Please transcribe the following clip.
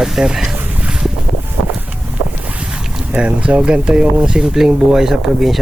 Partner. Yan. So ganito yung simpleng buhay sa probinsya.